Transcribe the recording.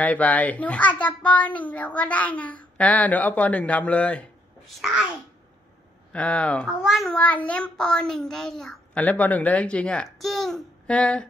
ง่ายไป หนูอาจจะป.1แล้วก็ได้นะ หนูเอาป.1ทำเลย ใช่ อ้าว เพราะว่าหนูอ่านเล่มป.1ได้แล้ว อ่านเล่มป.1ได้จริงๆอ่ะ จริง ฮะ